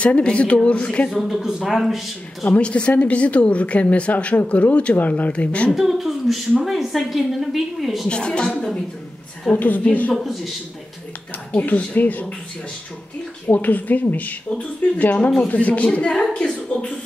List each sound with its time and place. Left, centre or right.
0.0 s speech: left
1.2 s a woman's voice: centre
2.4 s speech: left
5.7 s a woman's voice: centre
8.1 s speech: centre
9.6 s speech: left
10.1 s a woman's voice: centre
11.5 s speech: left
13.5 s speech: left